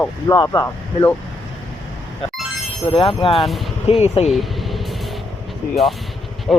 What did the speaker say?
ตกอีกรอบเปล่าไม่รู้ สวัสดีครับงานที่สี่ สี่เหรอ เออ